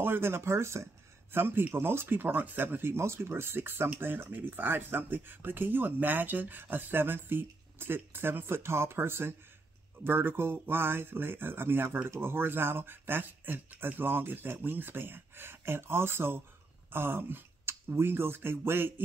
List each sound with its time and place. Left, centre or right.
0.0 s speech: right